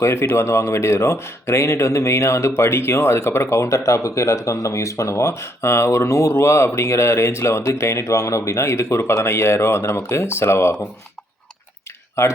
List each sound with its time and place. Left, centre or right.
0.0 s speech: left
12.2 s speech: left